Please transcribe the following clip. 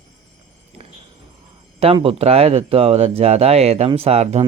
തം പുത്രായ ദത്വാ അവദജ്ജാത ഏതം സാർദ്ധം.